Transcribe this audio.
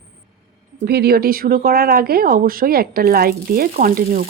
ভিডিওটি শুরু করার আগে অবশ্যই একটা লাইক দিয়ে কন্টিনিউ।